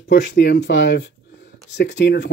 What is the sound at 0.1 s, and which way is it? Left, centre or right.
Speech, left.